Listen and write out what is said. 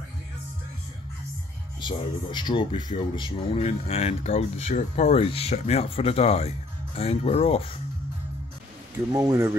So we've got strawberry fuel this morning and golden syrup porridge set me up for the day, and we're off. Good morning, everybody.